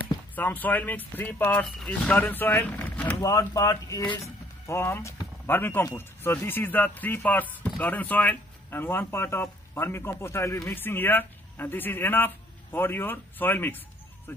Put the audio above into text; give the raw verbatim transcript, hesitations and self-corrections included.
Some soil mix, three parts is garden soil and one part is from vermicompost. So this is the three parts garden soil and one part of vermicompost I will be mixing here, and this is enough for your soil mix. So